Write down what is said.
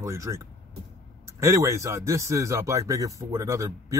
Really drink. Anyways, this is Black Bacon with another beer.